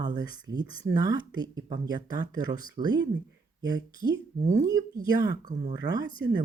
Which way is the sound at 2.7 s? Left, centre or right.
Centre.